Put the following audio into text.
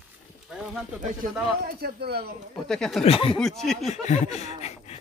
Vaya, don Santos, usted que andaba mochila.